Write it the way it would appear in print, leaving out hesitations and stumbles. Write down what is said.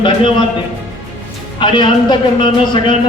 धन्यवाद दे आणि अंतकरणानं सगळ्यांना.